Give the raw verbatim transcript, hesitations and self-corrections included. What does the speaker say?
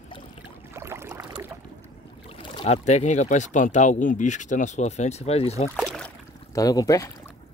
A técnica para espantar algum bicho que está na sua frente, você faz isso, ó. Tá vendo com o pé?